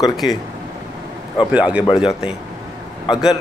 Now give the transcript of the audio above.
करके और फिर आगे बढ़ जाते हैं। अगर।